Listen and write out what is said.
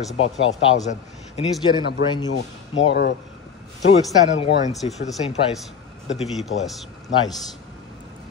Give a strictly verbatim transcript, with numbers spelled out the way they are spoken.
about twelve thousand dollars, and he's getting a brand new motor through extended warranty for the same price that the vehicle is. Nice.